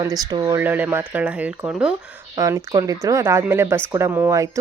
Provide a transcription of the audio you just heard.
ಒಂದಿಷ್ಟು ಒಳ್ಳೊಳ್ಳೆ ಮಾತುಗಳನ್ನ ಹೇಳ್ಕೊಂಡು ನಿಂತ್ಕೊಂಡಿದ್ರು. ಅದಾದಮೇಲೆ ಬಸ್ ಕೂಡ ಮೂವ್ ಆಯಿತು.